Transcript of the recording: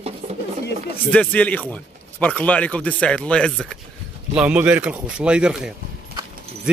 سداسيه الاخوان، تبارك الله عليكم ودي السعيد، الله يعزك، اللهم بارك الخوت، الله يدير خير.